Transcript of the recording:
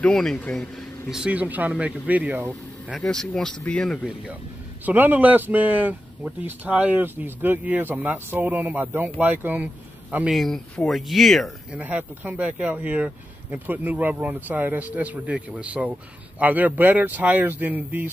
Doing anything. He sees I'm trying to make a video, and I guess he wants to be in the video. So nonetheless, man, with these tires, these Goodyears, I'm not sold on them. I don't like them. I mean, for a year, and I have to come back out here and put new rubber on the tire, that's ridiculous. So are there better tires than these?